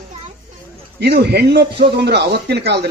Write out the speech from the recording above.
ಇದು ಹೆಣ್ಣೊಪ್ಸೋದು ಅಂದ್ರೆ ಅವತ್ತಿನ ಕಾಲದಲ್ಲಿ.